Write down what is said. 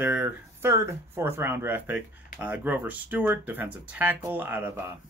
Their third fourth-round draft pick, Grover Stewart, defensive tackle out of